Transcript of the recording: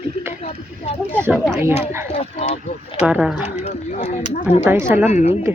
So, ayan. Para ano tayo sa lamig.